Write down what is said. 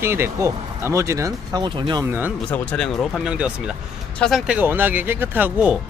됐고 나머지는 사고 전혀 없는 무사고 차량으로 판명되었습니다. 차 상태가 워낙에 깨끗하고.